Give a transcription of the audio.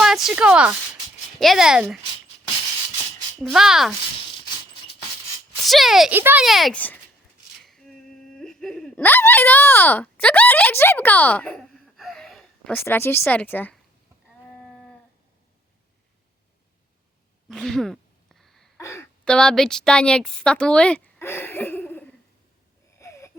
Trzy koła. Jeden. Dwa. Trzy i taniec! Dawaj no! Cokolwiek szybko! Bo stracisz serce. To ma być taniec statuły?